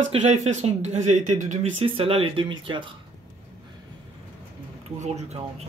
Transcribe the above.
Ce que j'avais fait était de 2006, celle-là elle est 2004. Toujours du 45.